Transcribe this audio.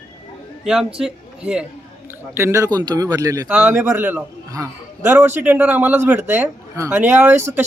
हे आमचे हे आहे. टेंडर कोण तुम्ही भरलेले आहेत? हा, आम्ही भरलेलो. दरवर्षी टेंडर आम्हालाच भेटतंय आणि यावेळेस.